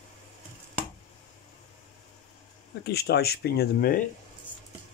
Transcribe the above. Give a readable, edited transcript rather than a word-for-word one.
Aqui está a espinha de meio.